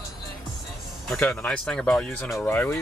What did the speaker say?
Okay, the nice thing about using O'Reilly's